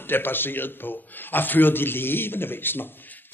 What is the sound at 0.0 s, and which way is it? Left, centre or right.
A man's voice, left.